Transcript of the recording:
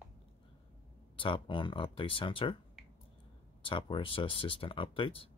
Tap on Update Center. Tap where it says System Updates.